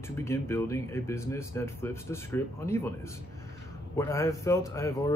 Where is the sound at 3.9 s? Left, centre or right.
Centre.